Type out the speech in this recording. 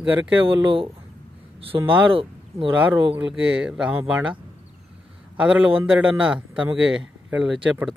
ಗರಿಕೆ ಹುಲ್ಲು ಸುಮಾರು ನೂರಾರು ರೋಗಗಳಿಗೆ ರಾಮಬಾಣ. ಅದರಲ್ಲಿ ಒಂದೆರಡನ್ನು ತಮಗೆ ಹೇಳಲು ಇಚ್ಛೆ ಪಡ್ತೀನಿ.